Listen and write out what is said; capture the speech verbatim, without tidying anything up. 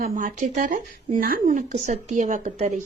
மாற்றித்தர நான் உனக்கு சத்திய வாக்கு தருகிறேன்.